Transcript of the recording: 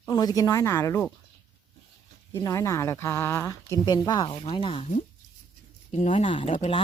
ลูกหนูจะกินน้อยหนาเหรอลูก กินน้อยหนาเหรอคะ กินเป็นเปล่าน้อยหนาหึ กินน้อยหนาเดี๋ยวเอาไปล้าง